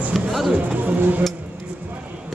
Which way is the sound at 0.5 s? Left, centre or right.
Right.